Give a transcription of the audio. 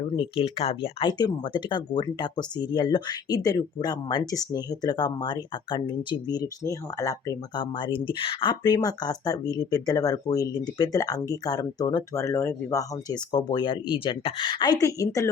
నిఖిల్, కావ్య. అయితే మొదటగా గోరింటాకు సీరియల్లో ఇద్దరు కూడా మంచి స్నేహితులుగా మారి అక్కడి నుంచి వీరి స్నేహం అలా ప్రేమగా మారింది. ఆ ప్రేమ కాస్త వీరి పెద్దల వరకు వెళ్ళింది. పెద్దల అంగీకారంతోనూ త్వరలోనే వివాహం చేసుకోబోయారు ఈ జంట. అయితే ఇంతలో.